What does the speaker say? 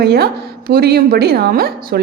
புரியும்படி நாம் சொல்லி.